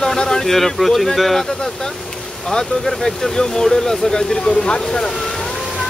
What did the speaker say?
We are approaching the हात वगैरे fracture किंवा मोडेल असं काहीतरी करू नका.